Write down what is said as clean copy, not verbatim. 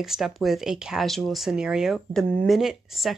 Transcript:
Mixed up with a casual scenario. The minute sex